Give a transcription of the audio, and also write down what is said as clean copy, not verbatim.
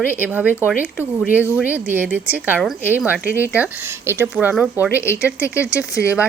এভাবে করে একটু ঘুরিয়ে ঘুরিয়ে দিয়ে দিচ্ছি, কারণ এই মাটির এটা পোড়ানোর পরে এইটার থেকে যে ফ্লেভার।